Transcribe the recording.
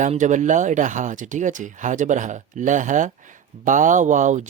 লাম জবর লা, এটা হা আছে, ঠিক আছে, হা জবর হা, লা হা, বা ওয়াও।